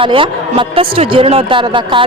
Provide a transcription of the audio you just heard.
ಮತ್ತಷ್ಟು ಜೀರ್ಣೋದ್ಧಾರದ ಕಾರ್ಯ.